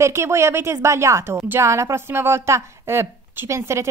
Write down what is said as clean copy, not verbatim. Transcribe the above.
Perché voi avete sbagliato. Già, la prossima volta ci penserete.